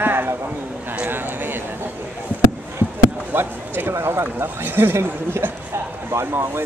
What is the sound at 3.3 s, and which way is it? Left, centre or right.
Basketball bounce, right.